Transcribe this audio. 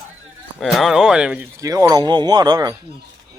เออเอาโอ้ยกินก็เอาลองหัวดอกอะ